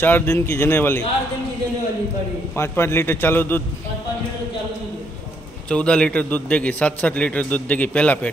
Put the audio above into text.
4 दिन की जने वाली। 4 दिन की देने वाली गाड़ी। 5-5 लीटर चालू दूध। 5-5 लीटर चालू दूध। 14 लीटर दूध देगी, 7-7 लीटर दूध देगी पहला पेट।